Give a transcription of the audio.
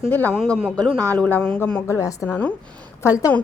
లవంగం మొగ్గలు 4 లవంగం మొగ్గలు వేస్తున్నాను. ఫలితం.